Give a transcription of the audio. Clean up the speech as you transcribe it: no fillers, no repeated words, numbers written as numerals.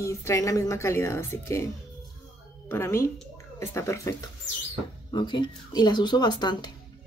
Y traen la misma calidad, así que para mí está perfecto. Ok, y las uso bastante.